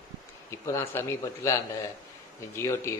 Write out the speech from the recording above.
இப்போ தான் சமீபத்தில் அந்த ஜியோ டிவி.